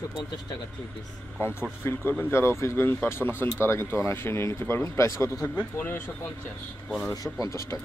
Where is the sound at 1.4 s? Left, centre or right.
Left.